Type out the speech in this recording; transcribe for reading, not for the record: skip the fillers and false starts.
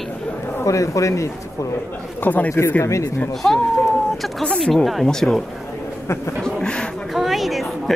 これにこれを重ねてつけるんですね。はあ、ちょっと鏡みたい。すごい面白い。可愛いです。